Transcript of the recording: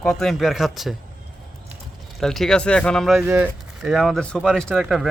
কত এম্পিয়ার খাচ্ছে। তাহলে ঠিক আছে, এখন আমরা এই আমাদের সুপার স্টার একটা।